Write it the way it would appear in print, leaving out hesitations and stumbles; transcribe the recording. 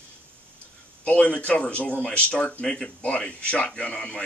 Pulling the covers over my stark naked body, shotgun on my